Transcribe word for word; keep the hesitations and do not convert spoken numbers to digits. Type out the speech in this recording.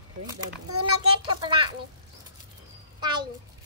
ឃើញដើរ គឺណាគេធ្វើប្រឡាក់នេះតែង។